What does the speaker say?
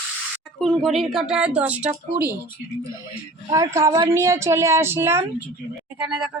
এখন ঘড়ির কাঁটায় 10টা 20। আর খাবার নিয়ে চলে আসলাম। এখানে দেখো।